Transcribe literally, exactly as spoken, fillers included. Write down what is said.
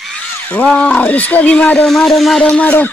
वाह, इसको भी मारो मारो मारो मारो।